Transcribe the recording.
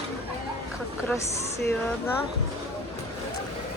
Как красиво, да?